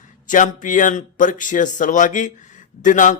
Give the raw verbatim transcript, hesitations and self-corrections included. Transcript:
Champion ಪರೀಕ್ಷೆಯ ಸಲುವಾಗಿ ದಿನಾಂಕ.